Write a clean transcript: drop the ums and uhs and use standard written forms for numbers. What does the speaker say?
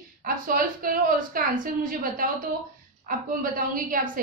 आप सॉल्व करो और उसका आंसर मुझे बताओ, तो आपको मैं बताऊंगी कि आप सही।